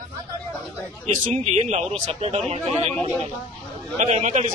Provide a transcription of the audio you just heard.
ಈ ಸುಮ್ಗೆ ಏನಿಲ್ಲ, ಅವರು ಸಪ್ರೇಟ್ ಅವ್ರು ಮಾಡ್ತಾರೆ, ಏನು ಮಾಡಲ್ಲ. ಮಾತಾಡಿ ಮಾತಾಡಿ.